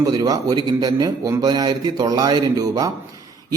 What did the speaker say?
രൂപ. ഒരു ക്വിന്റലിന് 9,900 രൂപ.